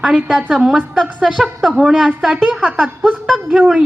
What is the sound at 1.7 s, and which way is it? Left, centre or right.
Speech, centre.